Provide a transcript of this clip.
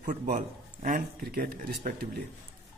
Football and cricket respectively.